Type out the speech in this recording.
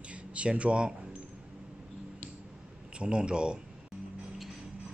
先装从动轴。